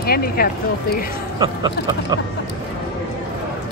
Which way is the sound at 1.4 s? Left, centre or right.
Centre.